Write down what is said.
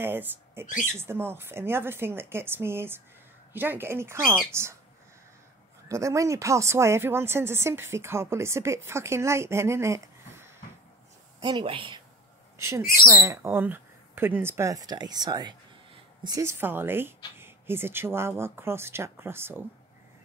It pisses them off. And the other thing that gets me is you don't get any cards. But then when you pass away, everyone sends a sympathy card. Well, it's a bit fucking late then, isn't it? Anyway, shouldn't swear on Puddin's birthday. So, this is Farley. He's a Chihuahua cross Jack Russell.